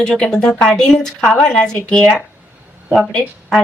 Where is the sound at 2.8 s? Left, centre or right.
Centre.